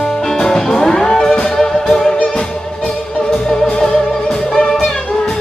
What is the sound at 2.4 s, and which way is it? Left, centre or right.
Organ, centre.